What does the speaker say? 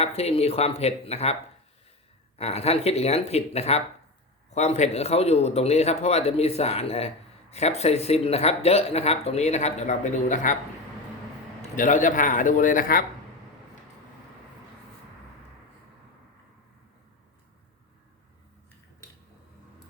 ที่มีความเผ็ดนะครับ ท่านคิดอย่างนั้นผิดนะครับ ความเผ็ดของเขาอยู่ตรงนี้ครับ เพราะว่าจะมีสารแคปไซซินนะครับ เยอะนะครับ ตรงนี้นะครับ เดี๋ยวเราไปดูนะครับ เดี๋ยวเราจะผ่าดูเลยนะครับ